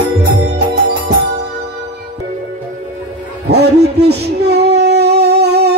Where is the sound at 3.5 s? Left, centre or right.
Right.